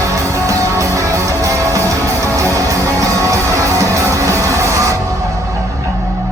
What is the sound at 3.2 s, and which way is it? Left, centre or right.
Music, right.